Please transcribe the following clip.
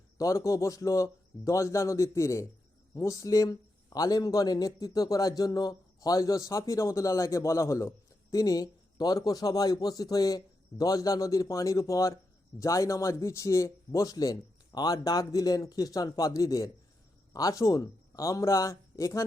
তর্ক বসল দজলা নদীর তীরে। মুসলিম আলেমগণের নেতৃত্ব করার জন্য হযরত শাফি রহমতুল্লাহকে বলা হলো। তিনি তর্ক সভায় উপস্থিত হয়ে দজলা নদীর পানির উপর জায়নামাজ বিছিয়ে বসলেন আর ডাক দিলেন খ্রিস্টান পাদ্রীদের, আসুন আমরা এখানে।